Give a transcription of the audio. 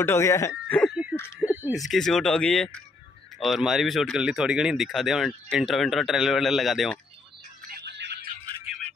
हो गया है, इसकी शूट हो गई है और हमारी भी शूट कर ली थोड़ी घनी, दिखा दे intro intro trailer वेलर लगा दे।